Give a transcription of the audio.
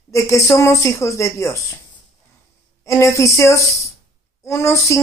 De que somos hijos de Dios. En Efesios 1:5.